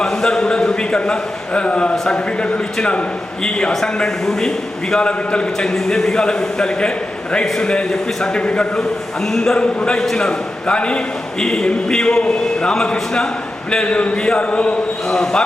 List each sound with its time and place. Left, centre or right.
0.0 s a man's voice: centre
9.2 s a man's voice: centre
9.6 s a man's voice: left
10.0 s a man's voice: centre
10.2 s a man's voice: left
15.0 s a man's voice: centre